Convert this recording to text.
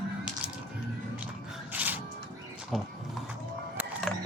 Oh.